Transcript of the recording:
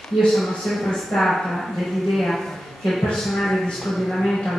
Io sono sempre stata dell'idea che il personale di scodellamento